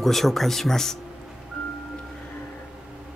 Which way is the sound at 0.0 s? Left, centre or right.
Centre.